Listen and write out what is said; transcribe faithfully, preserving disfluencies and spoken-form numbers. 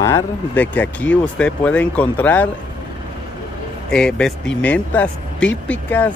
De que aquí usted puede encontrar eh, vestimentas típicas.